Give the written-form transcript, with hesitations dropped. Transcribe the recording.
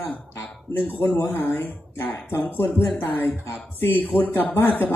ครับ หนึ่งคนหัวหาย ใช่ สองคนเพื่อนตาย ครับ สี่คนกลับบ้านสบาย